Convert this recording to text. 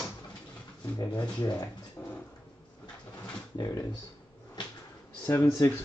I think I got jacked. There it is. 7 6.